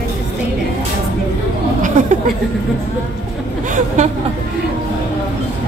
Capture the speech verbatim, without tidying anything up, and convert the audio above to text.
Just stay there.